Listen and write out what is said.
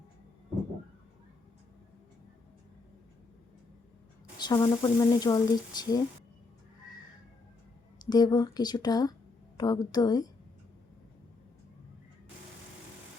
সামান্য পরিমাণে জল দিচ্ছি। দেব কিছুটা টক দই।